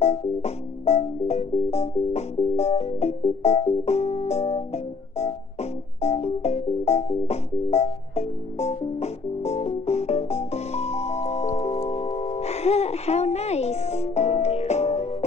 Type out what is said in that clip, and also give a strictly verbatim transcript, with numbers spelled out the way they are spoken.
How nice.